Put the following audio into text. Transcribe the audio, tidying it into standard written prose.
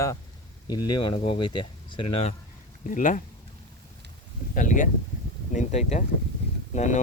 ಇಲ್ಲಿ ಒಣಗೋಗೈತೆ, ಸರಿನಾ? ಎಲ್ಲ ಅಲ್ಲಿಗೆ ನಿಂತೈತೆ. ನಾನು.